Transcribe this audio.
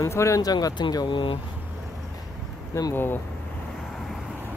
건설 현장 같은 경우는 뭐.